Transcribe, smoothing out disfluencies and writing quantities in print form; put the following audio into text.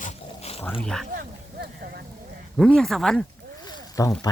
ขออนุญาต เมืองสวรรค์ ต้องไป